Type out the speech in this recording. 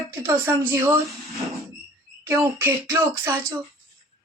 વ્યક્તિ તો સમજી હોત કે હું કેટલોક સાચો.